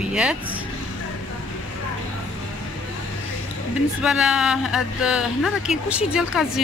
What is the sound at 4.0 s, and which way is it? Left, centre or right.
Speech, centre.